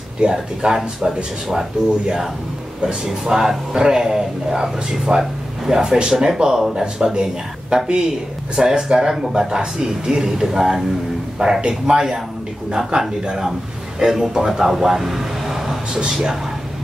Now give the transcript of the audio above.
Diartikan sebagai sesuatu yang bersifat keren, ya, bersifat ya fashionable dan sebagainya. Tapi saya sekarang membatasi diri dengan paradigma yang digunakan di dalam ilmu pengetahuan sosial.